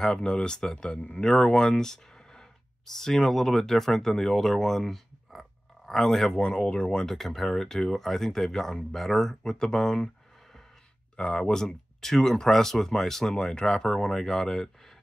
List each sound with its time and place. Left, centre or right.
0.0 s speech: centre
6.3 s speech: centre
7.1 s speech: centre
11.1 s speech: centre